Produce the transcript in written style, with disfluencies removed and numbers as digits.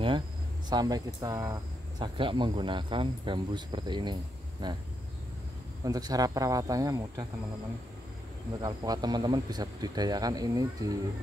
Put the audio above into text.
Ya, sampai kita cagak menggunakan bambu seperti ini. Nah, untuk cara perawatannya mudah teman-teman. Untuk alpukat teman-teman bisa budidayakan ini di